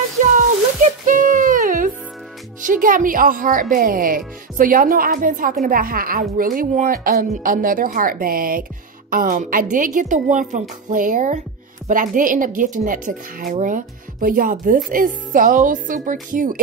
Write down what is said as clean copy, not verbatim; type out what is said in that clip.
Y'all, look at this. She got me a heart bag. So y'all know I've been talking about how I really want another heart bag. I did get the one from Claire, but I did end up gifting that to Kyrah. But y'all, this is so super cute.